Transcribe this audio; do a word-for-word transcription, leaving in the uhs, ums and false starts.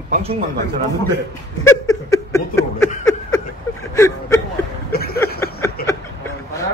방충망도 안 쳐놨는데 못 들어오네.